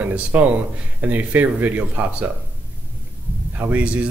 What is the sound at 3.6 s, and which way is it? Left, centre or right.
Speech, right.